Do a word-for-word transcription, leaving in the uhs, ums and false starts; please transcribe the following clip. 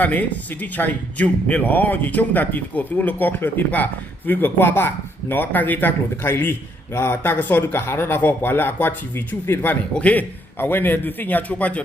นี่สิทธิชัยยุนี่หรอยี่ชงดาติโกตุลก็เคลติป่าฟืกกว่าบ้าเนาะตาเกตาโกลตไคลีตากซอดุกหาระดาคอกว่าละกว่าทีวีชูติป่านี่โอเคเอาไว้เนี่ยดูสิญาชูป่าจะ。